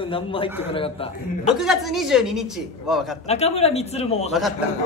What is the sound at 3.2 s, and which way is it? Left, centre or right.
Speech, centre.